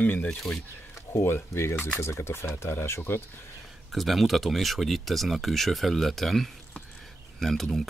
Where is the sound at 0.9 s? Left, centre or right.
Left.